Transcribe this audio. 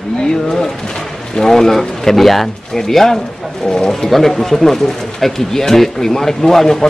Iya. Naonna? Kedian. Kedian. Oh, sugan rek kusut mah tuh. Rek hiji, rek lima, rek dua nyokot.